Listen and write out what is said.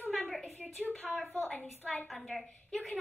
Remember, if you're too powerful and you slide under, you can